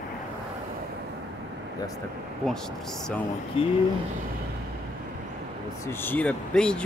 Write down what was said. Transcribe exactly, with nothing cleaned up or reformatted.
Desta construção aqui. Você gira bem.